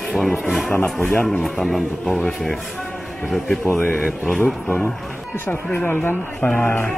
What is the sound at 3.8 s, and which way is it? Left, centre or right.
Speech, left.